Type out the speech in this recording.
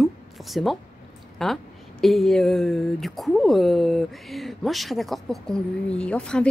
Forcément. Hein. Et du coup, moi, je serais d'accord pour qu'on lui offre un vélo.